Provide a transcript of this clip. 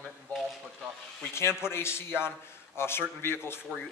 Involved, but we can put AC on certain vehicles for you.